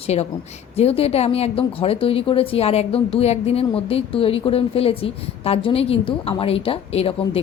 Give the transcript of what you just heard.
সেরকম। যেহেতু এটা আমি একদম ঘরে তৈরি করেছি আর একদম 2-1 দিনের মধ্যেই তৈরি করে ফেলেছি, তার জন্যই কিন্তু আমার এইটা এরকম।